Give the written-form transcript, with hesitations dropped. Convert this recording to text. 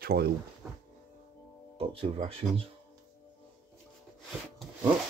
Trial box of rations. Oh,